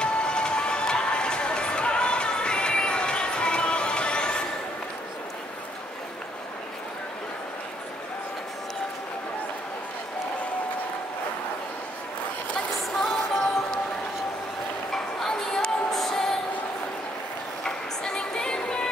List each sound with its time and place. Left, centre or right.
0.0 s music: centre
13.0 s music: centre
14.9 s a sound: centre
17.6 s music: centre